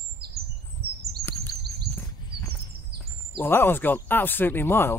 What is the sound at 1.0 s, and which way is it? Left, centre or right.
Bird vocalization, right.